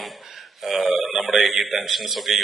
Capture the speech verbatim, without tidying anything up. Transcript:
നമ്മുടെ ഈ ടെൻഷൻസ് ഒക്കെ.